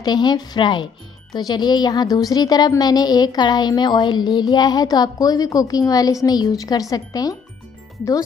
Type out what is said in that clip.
हैं फ्राई। तो चलिए यहाँ दूसरी तरफ मैंने एक कढ़ाई में ऑयल ले लिया है, तो आप कोई भी कुकिंग ऑयल इसमें यूज कर सकते हैं।